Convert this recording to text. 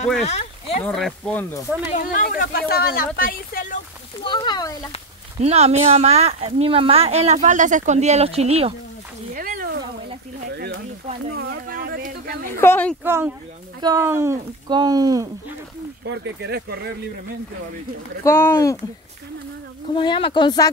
Pues no respondo. Don Mauro pasaba la paz y se lo cuajaba de la... No, mi mamá en la falda se escondía los chilillos. Llévelo. Mi abuela sí los escondía cuando No, para un ratito. Porque querés correr libremente, babicho. ¿Cómo se llama? Con saco.